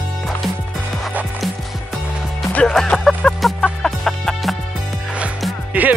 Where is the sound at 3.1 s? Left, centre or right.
Left.